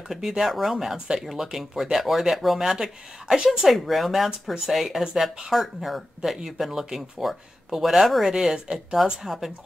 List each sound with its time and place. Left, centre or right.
0.1 s speech: centre
0.9 s speech: centre
1.2 s speech: centre
9.0 s speech: centre